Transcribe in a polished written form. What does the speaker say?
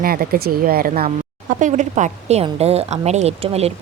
അതൊക്കെ ചെയ്യുമായിരുന്നു അമ്മ. അപ്പോൾ ഇവിടെ ഒരു പട്ടിയുണ്ട്. അമ്മയുടെ ഏറ്റവും വലിയൊരു.